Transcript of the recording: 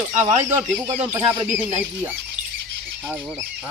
આ વાળી દો, ભેગું કરી દો ને પછી આપણે બે નાખી દઈએ. સારું, વળો.